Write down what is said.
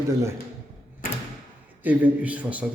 Bir dənə evin üst fasadı.